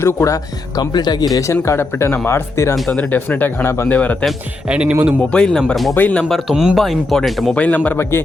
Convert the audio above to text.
ಕೂಡ ಕಂಪ್ಲೀಟಾಗಿ ration card ಅಪ್ಡೇಟನ್ನು ಮಾಡಿಸ್ತೀರಾ ಅಂತಂದರೆ ಡೆಫಿನೆಟಾಗಿ ಹಣ ಬಂದೇ ಬರುತ್ತೆ. ಆ್ಯಂಡ್ ನಿಮ್ಮೊಂದು ಮೊಬೈಲ್ ನಂಬರ್ ತುಂಬ important. Mobile number ಬಗ್ಗೆ.